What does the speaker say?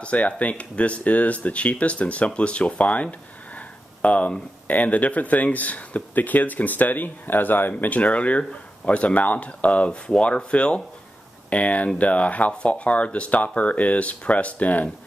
To say I think this is the cheapest and simplest you'll find. And the different things the kids can study, as I mentioned earlier, are the amount of water fill and how hard the stopper is pressed in.